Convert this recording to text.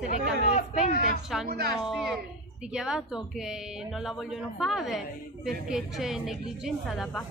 Telecamere spente ci hanno dichiarato che non la vogliono fare perché c'è negligenza da parte